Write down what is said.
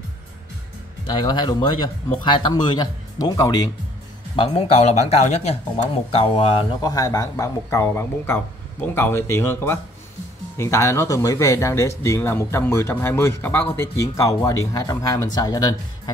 Đây có thấy độ mới chưa? 1280 nha, 4 cầu điện. Bản 4 cầu là bản cao nhất nha, còn bản 1 cầu nó có hai bản, bản 1 cầu và bản 4 cầu. 4 cầu thì tiện hơn các bác. Hiện tại là nó từ Mỹ về đang để điện là 110 120, các bác có thể chuyển cầu qua điện 220 mình xài gia đình.